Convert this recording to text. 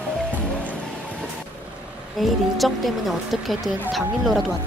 내일 일정 때문에 어떻게든 당일로라도.